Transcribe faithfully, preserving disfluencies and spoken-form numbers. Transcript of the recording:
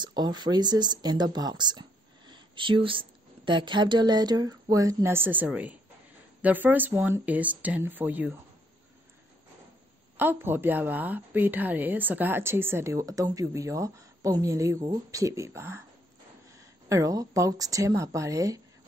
Or phrases in the box. Use the capital letter where necessary. The first one is done for you. အောက်ဖော်ပြပါပေးထားတဲ့စကားအချိတ်ဆက်တွေကိုအသုံးပြုပြီးတော့ပုံပြင်လေးကိုဖြည့်ပေးပါ။အဲ့တော့ box ထဲမှာပါတဲ့